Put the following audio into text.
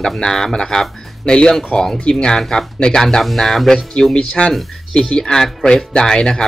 ดำน้ำนะครับ ในเรื่องของทีมงานครับในการดำน้ำ Rescue Mission CCR Cave Dive นะครับ